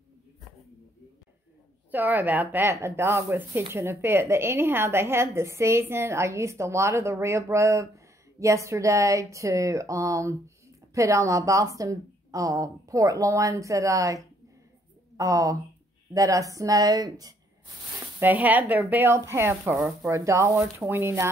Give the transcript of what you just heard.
Sorry about that. My dog was pitching a fit. But anyhow, they had the season. I used a lot of the rib rub yesterday to put on my Boston pork loins that I smoked. They had their bell pepper for $1.29.